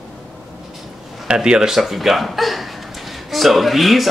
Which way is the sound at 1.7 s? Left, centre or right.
Centre.